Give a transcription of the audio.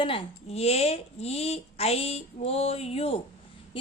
AEIOU.